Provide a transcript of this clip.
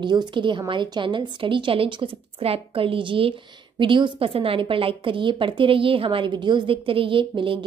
Videos के लिए हमारे channel study challenge को सब्सक्राइब कर लीजिए। वीडियोस पसंद आने पर लाइक करिए, पढ़ते रहिए, हमारे वीडियोस देखते रहिए। मिलेंगे।